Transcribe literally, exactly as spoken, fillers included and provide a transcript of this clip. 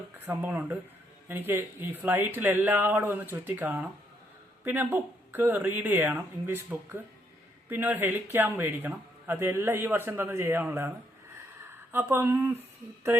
സംഭവങ്ങളുണ്ട്. എനിക്ക് ഈ ഫ്ലൈറ്റിൽ എല്ലായിടും ഒന്ന് ചുറ്റി കാണണം. പിന്നെ ബുക്ക് റീഡ് ചെയ്യണം, ഇംഗ്ലീഷ് ബുക്ക്. പിന്നെ ഒരു ഹെലിക്യാം മേടിക്കണം. അതെല്ലാം ഈ വർഷം തന്നെ ചെയ്യാനുള്ളതാണ്. അപ്പം ഇത്ര.